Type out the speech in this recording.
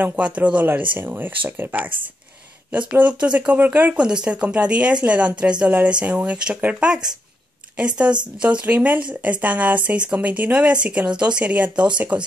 $4 en un Extra Care Packs. Los productos de CoverGirl, cuando usted compra 10, le dan $3 en un Extra Care Packs. Estos dos rímels están a $6.29, así que en los dos sería 12.